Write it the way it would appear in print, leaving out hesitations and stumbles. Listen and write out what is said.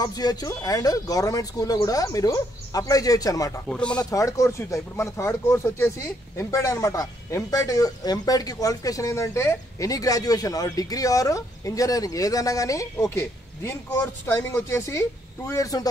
చేయొచ్చు and government స్కూల్లో కూడా మీరు అప్లై చేయొచ్చు అనమాట. ఇప్పుడు మన థర్డ్ కోర్స్ చూద్దాం. ఇప్పుడు మన థర్డ్ కోర్స్ వచ్చేసి ఎంపెడ్ అనమాట. ఎంపెడ్ కి క్వాలిఫికేషన్ ఏంటంటే any graduation or degree or engineering ఏదైనా కానీ ఓకే. దీని కోర్స్ టైమింగ్ వచ్చేసి 2 years ఉంటుంది.